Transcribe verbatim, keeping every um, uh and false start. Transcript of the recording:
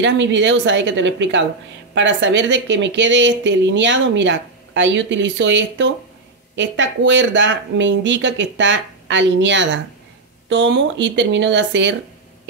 Miras mis videos, sabes que te lo he explicado. Para saber de que me quede este alineado, mira, ahí utilizo esto. Esta cuerda me indica que está alineada. Tomo y termino de hacer.